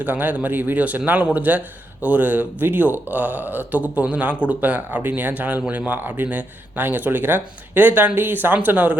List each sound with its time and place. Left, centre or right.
0.0 s a man's voice: right